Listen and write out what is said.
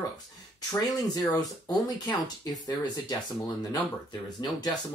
Trailing zeros only count if there is a decimal in the number. There is no decimal.